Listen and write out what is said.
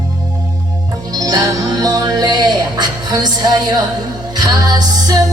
남 몰래 아픈 사연 가슴.